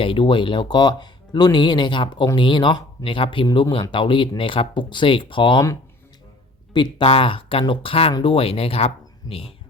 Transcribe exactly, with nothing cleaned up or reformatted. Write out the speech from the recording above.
ญ่ด้วย แล้วก็รุ่นนี้นะครับองค์นี้เนาะนะครับพิมพ์รูปเหมือนเตารีดนะครับปลุกเสกพร้อม ปิดตากระหนกข้างด้วยนะครับนี่